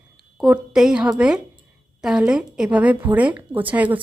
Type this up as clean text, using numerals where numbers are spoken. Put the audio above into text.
করতেই হবে। তাহলে এভাবে ভরে গোছায় গোছায়।